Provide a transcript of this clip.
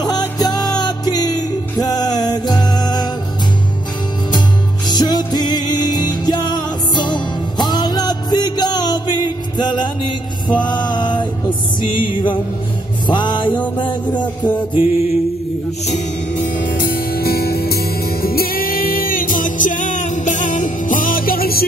Hagyja ki téged. Sötét gyászom, hallatszik a végtelenig, fáj a szívem, fáj a megrepedés. Néma csendben halkan.